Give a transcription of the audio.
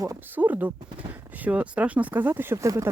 Абсурду, що страшно сказати, що в тебе.